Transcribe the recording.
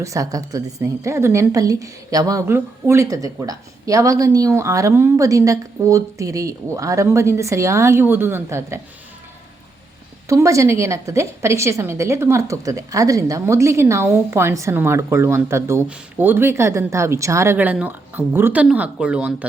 ಸಾಕಾಗ್ತದೆ ಸ್ನೇಹಿತರೆ. ಅದು ನೆನಪಲ್ಲಿ ಯಾವಾಗಲೂ ಉಳಿತದೆ ಕೂಡ. ಯಾವಾಗ ನೀವು ಆರಂಭದಿಂದ ಓದ್ತೀರಿ, ಆರಂಭದಿಂದ ಸರಿಯಾಗಿ ಓದುವುದು ಅಂತಾದರೆ ತುಂಬ ಜನಕ್ಕೆ ಏನಾಗ್ತದೆ, ಪರೀಕ್ಷೆ ಸಮಯದಲ್ಲಿ ಅದು ಮರ್ತೋಗ್ತದೆ. ಆದ್ದರಿಂದ ಮೊದಲಿಗೆ ನಾವು ಪಾಯಿಂಟ್ಸನ್ನು ಮಾಡಿಕೊಳ್ಳುವಂಥದ್ದು, ಓದಬೇಕಾದಂತಹ ವಿಚಾರಗಳನ್ನು ಗುರುತನ್ನು ಹಾಕ್ಕೊಳ್ಳುವಂಥದ್ದು.